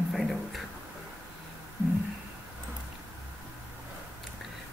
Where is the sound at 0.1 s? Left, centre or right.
Centre.